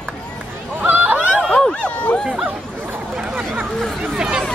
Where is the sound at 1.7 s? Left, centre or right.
Left.